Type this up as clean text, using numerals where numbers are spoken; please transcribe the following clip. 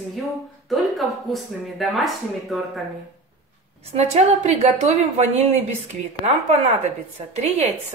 Семью только вкусными домашними тортами. Сначала приготовим ванильный бисквит. Нам понадобится 3 яйца.